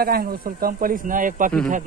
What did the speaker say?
का है, उसको कम पड़िस ना, एक पाकिट है।